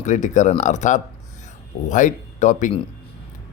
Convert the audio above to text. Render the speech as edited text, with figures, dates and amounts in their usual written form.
काँक्रिटीकरण अर्थात white topping.